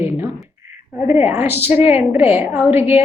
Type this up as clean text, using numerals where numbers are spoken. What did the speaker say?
ಆದರೆ ಆಶ್ಚರ್ಯ ಅಂದರೆ ಅವರಿಗೆ.